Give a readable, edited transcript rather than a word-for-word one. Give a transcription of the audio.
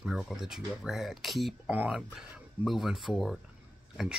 Miracle that you ever had. Keep on moving forward and